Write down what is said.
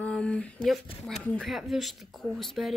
Yep, Rockin' Catfish, the coolest bed.